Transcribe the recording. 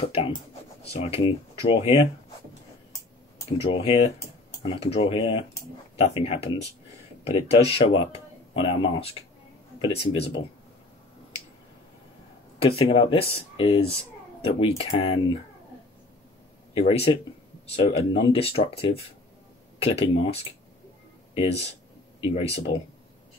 Put down. So I can draw here, I can draw here, and I can draw here. Nothing happens. But it does show up on our mask, but it's invisible. Good thing about this is that we can erase it. So a non-destructive clipping mask is erasable.